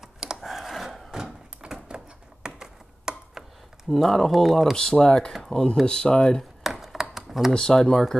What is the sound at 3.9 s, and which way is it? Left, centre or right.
Speech, centre.